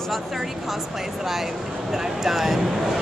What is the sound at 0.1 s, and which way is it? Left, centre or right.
Speech, centre.